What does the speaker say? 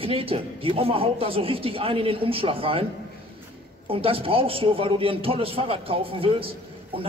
Knete. Die Oma haut da so richtig ein in den Umschlag rein. Und das brauchst du, weil du dir ein tolles Fahrrad kaufen willst. Und